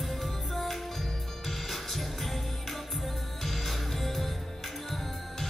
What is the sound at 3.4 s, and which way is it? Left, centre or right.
Music, centre.